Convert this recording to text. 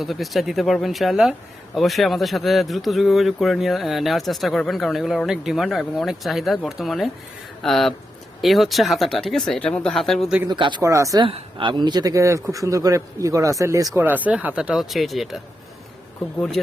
যত পিস চাই দিতে পারবো ইনশাআল্লাহ। অবশ্যই আমাদের সাথে দ্রুত যোগাযোগ করে নেওয়ার চেষ্টা করবেন, কারণ এগুলোর অনেক ডিমান্ড এবং অনেক চাহিদা বর্তমানে। এই হচ্ছে হাতাটা, ঠিক আছে? এটার মধ্যে হাতার মধ্যে কিন্তু কাজ করা আছে এবং নিচে থেকে খুব সুন্দর করে ই করা আছে, লেস করা আছে। হাতাটা হচ্ছে এই যে, এটা খুব গর্জিয়াস।